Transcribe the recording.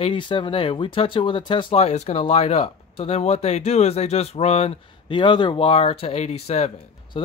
87A. If we touch it with a test light, it's going to light up. So then what they do is they just run the other wire to 87. So